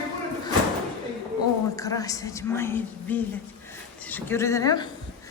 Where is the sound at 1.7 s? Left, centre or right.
Centre.